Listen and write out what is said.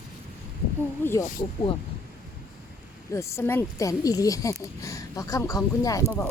โอ้ยยอดอวบๆเลือดสแมนแตนอีหลี เอาคำของคุณยายมาบอก